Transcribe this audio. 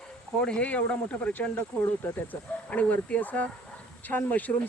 खोड हे एवढं मोठं प्रचंड खोड होतं त्याचं आणि वरती असा छान मशरूम.